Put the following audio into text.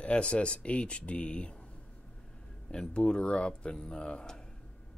SSHD and boot her up and.